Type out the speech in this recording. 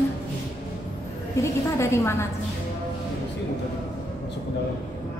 Jadi kita ada di mana sih? Di sini tadi, masuk ke dalam.